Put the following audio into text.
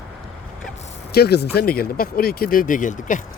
Gel kızım, sen de geldin. Bak oraya kedileri de geldik. Gel.